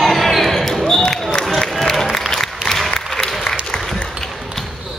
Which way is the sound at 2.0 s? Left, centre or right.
Centre.